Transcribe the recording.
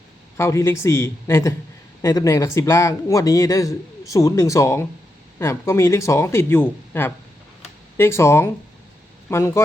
เข้าที่เลข4ในตำแหน่งหลัก10ล่าง งวดนี้ได้012นะครับก็มีเลข2ติดอยู่นะครับ เลข2มันก็